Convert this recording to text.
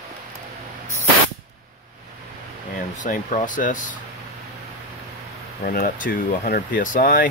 And same process, running up to 100 psi.